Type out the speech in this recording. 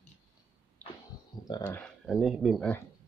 អានេះ BMS។